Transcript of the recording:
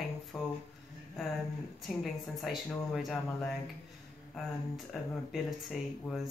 Painful, tingling sensation all the way down my leg, and mobility was